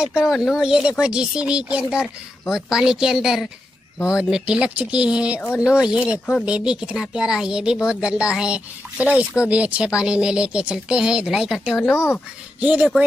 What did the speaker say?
करो। नो ये देखो जेसीबी के अंदर बहुत पानी के अंदर बहुत मिट्टी लग चुकी है। और नो ये देखो बेबी कितना प्यारा है, ये भी बहुत गंदा है। चलो इसको भी अच्छे पानी में लेके चलते हैं, धुलाई करते हो। नो ये देखो।